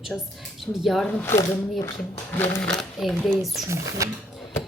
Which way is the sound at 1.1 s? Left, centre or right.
Left.